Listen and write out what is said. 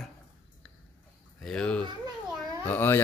Ayo. Oh,